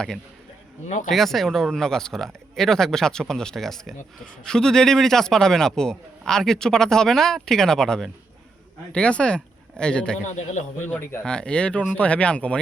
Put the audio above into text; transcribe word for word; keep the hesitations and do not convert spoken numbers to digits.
রাখেন, ঠিক আছে? ওটা অন্য কাজ করা, এটাও থাকবে সাতশো পঞ্চাশ টাকা আজকে। শুধু ডেলিভারি চার্জ পাঠাবেন আপু, আর কিচ্ছু পাঠাতে হবে না, ঠিকানা পাঠাবেন, ঠিক আছে? এই যে দেখেন, হ্যাঁ, এটা তো হেভি আনকমন।